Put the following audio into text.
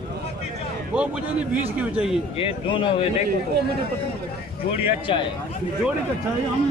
वो मुझे नहीं, 20 की भी चाहिए। ये दोनों देखो, वो मुझे पता है। जोड़ी अच्छा है। जोड़ी अच्छा है। हम।